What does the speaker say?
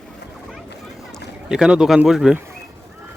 এখানেও দোকান বসবে।